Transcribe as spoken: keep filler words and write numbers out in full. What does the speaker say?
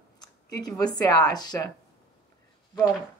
O que que você acha? Bom,